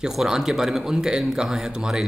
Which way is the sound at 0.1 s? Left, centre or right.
Centre.